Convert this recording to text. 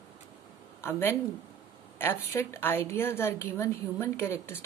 When abstract ideas are given human characteristics.